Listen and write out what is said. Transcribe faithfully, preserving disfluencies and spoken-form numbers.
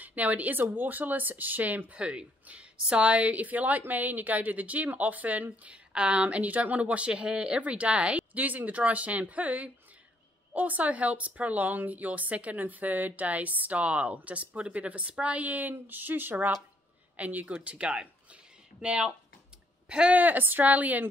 Now it is a waterless shampoo. So if you're like me and you go to the gym often, um, and you don't want to wash your hair every day, using the dry shampoo also helps prolong your second and third day style. Just put a bit of a spray in, zhoosh her up, and you're good to go. Now, per Australian